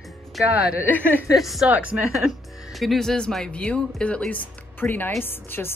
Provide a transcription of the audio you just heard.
God, this sucks, man. Good news is my view is at least pretty nice. It's just